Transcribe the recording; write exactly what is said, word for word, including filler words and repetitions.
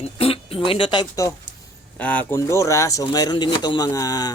Window type to. Ah, Condura. So mayroon din itong mga